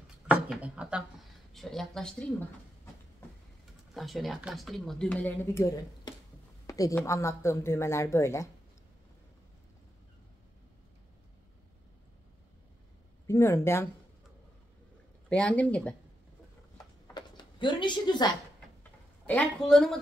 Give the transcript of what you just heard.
Bu şekilde. Hatta şöyle yaklaştırayım mı? Hatta şöyle yaklaştırayım mı? Düğmelerini bir görün. Dediğim, anlattığım düğmeler böyle. Bilmiyorum, ben beğendim gibi. Görünüşü güzel. Eğer kullanımı